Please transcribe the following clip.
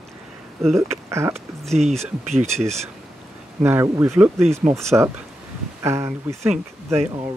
Look at these beauties. Now, we've looked these moths up and we think they are